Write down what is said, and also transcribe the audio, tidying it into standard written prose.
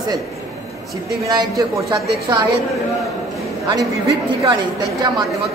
असेल, सिद्धिविनायकचे कोषाध्यक्ष आहेत आणि विविध ठिकाणी त्यांच्या माध्यमातून.